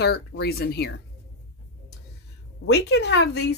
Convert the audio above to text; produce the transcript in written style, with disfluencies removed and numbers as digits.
Reason here. We can have these.